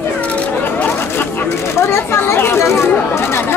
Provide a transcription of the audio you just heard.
Und jetzt mal lächeln dazu.